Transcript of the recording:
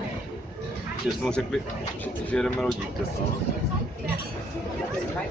Že jsme mu řekli, že jedeme lodí.